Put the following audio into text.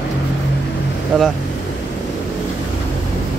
Voilà.